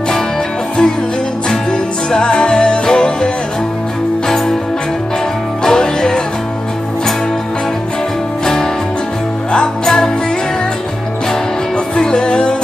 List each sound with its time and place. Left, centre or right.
1.7 s music: centre
5.6 s music: centre
9.8 s music: centre
11.9 s music: left